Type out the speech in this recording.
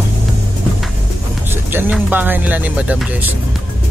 So, dyan yung bahay nila ni Madam Joyce, no?